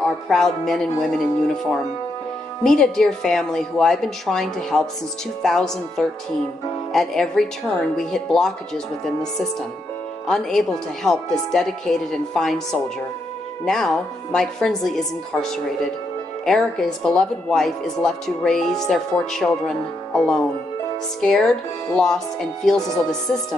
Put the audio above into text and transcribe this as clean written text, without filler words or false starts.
Are proud men and women in uniform. Meet a dear family who I've been trying to help since 2013. At every turn, we hit blockages within the system, unable to help this dedicated and fine soldier. Now, Mike Frensley is incarcerated. Erica, his beloved wife, is left to raise their four children alone. Scared, lost, and feels as though the system